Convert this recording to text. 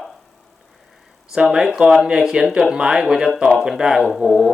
สมัยก่อนเนี่ยเขียนจดหมายกว่าจะตอบกันได้โอ้โห